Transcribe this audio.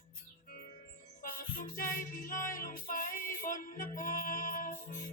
ฝากดวงใจพี่ลอยลงไปบนนภา